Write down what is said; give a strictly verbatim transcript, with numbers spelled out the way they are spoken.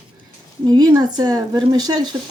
Мівіна — це вермишель.